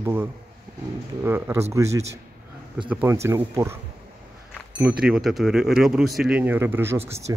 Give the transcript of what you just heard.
Было разгрузить, то есть дополнительный упор внутри вот этого ребра усиления, ребра жесткости.